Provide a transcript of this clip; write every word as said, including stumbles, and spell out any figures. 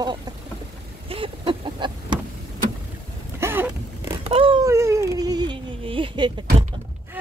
Oh, yeah, yeah, yeah, yeah, yeah.